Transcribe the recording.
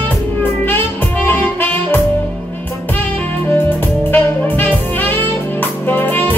(no speech)